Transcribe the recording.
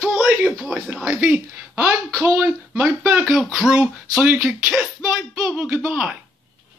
Believe you, Poison Ivy. I'm calling my backup crew so you can kiss my boo-boo goodbye.